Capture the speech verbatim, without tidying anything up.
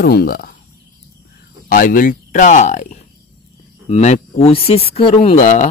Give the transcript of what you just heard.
करूंगा। I will try. मैं कोशिश करूंगा।